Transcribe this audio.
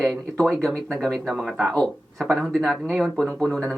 Ito ay gamit na gamit ng mga tao. Sa panahon din natin ngayon, punong-puno na ng